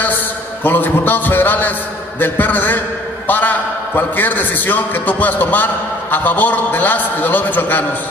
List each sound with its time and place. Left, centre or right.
0.7 s a man's voice: left